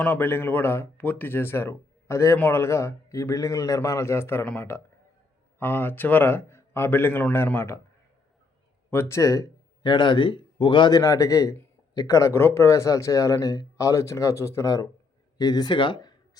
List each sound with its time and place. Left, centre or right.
0.0 s speech: centre
8.9 s speech: centre